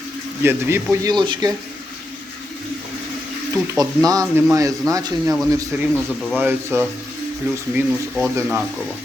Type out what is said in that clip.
Є дві поїлочки. Тут одна, не має значення, вони все рівно забиваються плюс-мінус одинаково.